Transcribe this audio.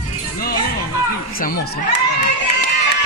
C'est un monstre, hein.